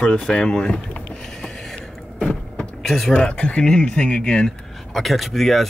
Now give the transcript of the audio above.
For the family. Because we're not cooking anything again. I'll catch up with you guys.